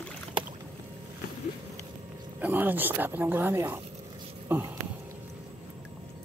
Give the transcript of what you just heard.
Ay, mga lods, lapit ng gurami oh.